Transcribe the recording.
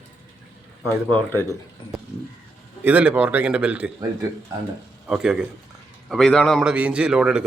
ആ, ഇത് power take. ഇതല്ലേ പവർ ടേക്കിന്റെ ബെൽറ്റ്? ബെൽറ്റ് ആണ്. ഓക്കെ. അപ്പോൾ ഇതാണ് നമ്മുടെ വീഞ്ച് ലോഡ് എടുക്കുന്നത്.